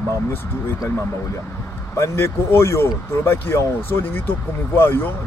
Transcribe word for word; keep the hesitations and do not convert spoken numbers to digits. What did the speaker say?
Makambo nyonso tu oyo etali mamba kolia. Bandeko oyo tolobaki yango, so olingi to promouvoir yo.